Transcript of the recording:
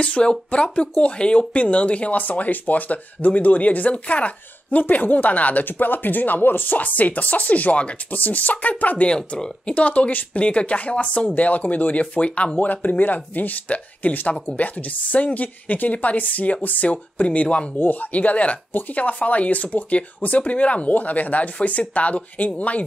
Isso é o próprio Kohei opinando em relação à resposta do Midoriya, dizendo, cara, não pergunta nada, tipo, ela pediu em namoro, só aceita, só se joga, tipo assim, só cai pra dentro. Então a Toga explica que a relação dela com Midoriya foi amor à primeira vista, que ele estava coberto de sangue e que ele parecia o seu primeiro amor. E galera, por que que ela fala isso? Porque o seu primeiro amor, na verdade, foi citado em My